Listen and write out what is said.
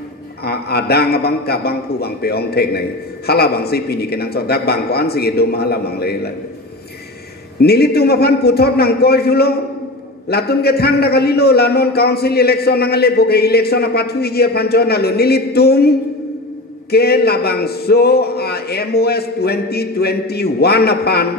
Adang abang kabangphu abang pe-ong thek nai. Hala abangsi pini kenangsot dak bang ko-ansi kedo ma hala abang le la. Nelitum aphan puthot nangkoi thulo. Latum ke thangta kalilo, la non council election nangle ke election apathuji aphan chot nalo. Nelitum ke labangso a MoS 2021 aphan.